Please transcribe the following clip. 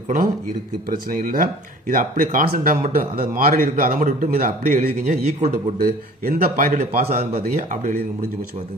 இருக்கணும், இருக்கு, பிரச்சனை இல்லை. இது அப்படியே கான்ஸ்டன்டாக மட்டும் அந்த மாறிலி இருக்கு, அதை மட்டும் விட்டு மீதை அப்படியே எழுதிக்கிங்க. ஈக்குவல் டு போட்டு எந்த பாயிண்ட்ல பாஸ் ஆகுதுன்னு பார்த்தீங்க, அப்படியே எழுதி முடிஞ்சு போச்சு பார்த்துங்க.